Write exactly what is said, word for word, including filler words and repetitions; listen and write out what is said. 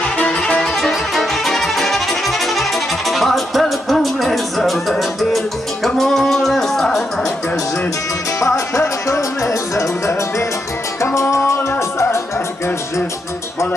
Bată-l Dumnezeu de bine, că m-o lăsat necăjit. Bată-l Dumnezeu de bine, că m-o lăsat necăjit.